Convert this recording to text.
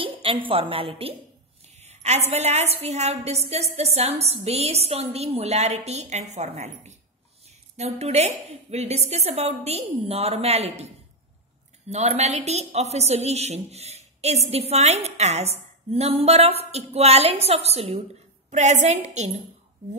And formality, as well as we have discussed the sums based on the molarity and formality. Now today we'll discuss about the normality. Normality of a solution is defined as number of equivalents of solute present in